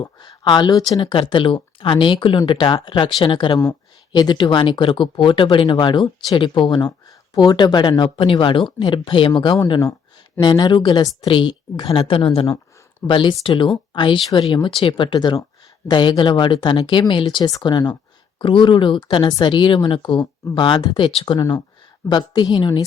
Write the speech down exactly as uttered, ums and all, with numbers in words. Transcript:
ఆలోచనకర్తలు అనేకులుండుట రక్షణకరము. ఎదుటివాని కొరకు పోటబడినవాడు చెడిపోవును, పోటబడ నొప్పనివాడు నిర్భయముగా ఉండును. నెనరుగల స్త్రీ ఘనతనొందును, బలిష్ఠులు ఐశ్వర్యము చేపట్టుదురు. దయగలవాడు తనకే మేలు చేసుకొనును, క్రూరుడు తన శరీరమునకు బాధ తెచ్చుకొనును. భక్తిహీనుని.